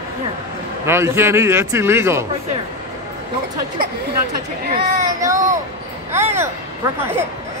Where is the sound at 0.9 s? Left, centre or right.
Centre.